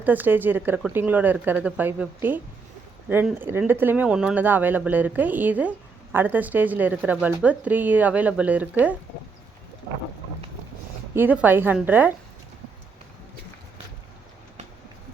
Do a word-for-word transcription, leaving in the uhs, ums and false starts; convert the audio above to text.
அடுத்த ஸ்டேஜ் இருக்கிற குட்டிங்களோட இருக்கிறது ஃபைவ் ஃபிஃப்டி. ரெண்டு ரெண்டுத்துலேயுமே ஒன்று ஒன்று தான் அவைலபிள் இருக்குது. இது அடுத்த ஸ்டேஜில் இருக்கிற bulb three available இருக்குது. இது ஃபைவ் ஹண்ட்ரட்.